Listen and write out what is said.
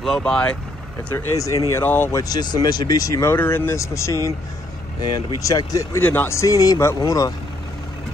Blow by, if there is any at all, which is the Mitsubishi motor in this machine. And we checked it, we did not see any, but we wanna